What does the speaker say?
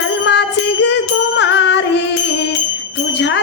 जन्माची ग कुमारी तुझ्या.